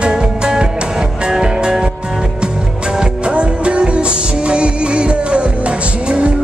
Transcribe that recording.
Under the shade of a June.